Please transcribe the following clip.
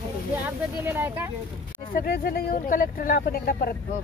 हे अर्ज दिलेला आहे का? सगळेजण येऊन कलेक्टरला आपण एकदा परत.